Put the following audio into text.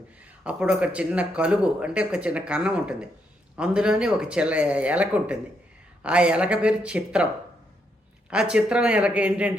అప్పుడు ఒక చిన్న కలుగు అంటే ఒక చిన్న కన్నం ఉంటుంది. అందులోనే ఒక ఎలక ఉంటుంది. ఆ ఎలక పేరు చిత్రం. ఆ చిత్రం ఎలక ఏంటంటే.